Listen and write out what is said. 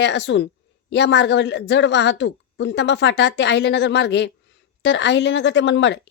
असून या मार्गावरील जड वाहतूक पुणतांबा फाटा ते अहिल्यानगर मार्गे, तर अहिल्यानगर ते मनमाड.